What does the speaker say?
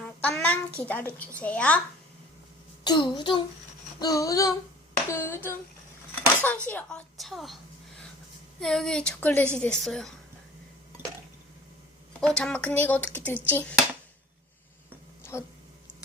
잠깐만 기다려주세요. 두둥, 두둥, 두둥. 아, 손 시려. 아, 차워. 네, 여기 초콜릿이 됐어요. 잠깐만. 근데 이거 어떻게 들지?